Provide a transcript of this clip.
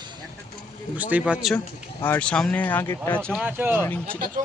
বুঝতেই পারছো। আর সামনে আগেরটা আছে 15 ইঞ্চিটা।